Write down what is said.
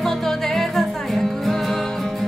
元でささやく。